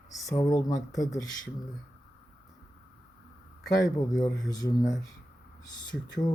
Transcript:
Savrulmaktadır şimdi. Kayboluyor hüzünler. Sükûn.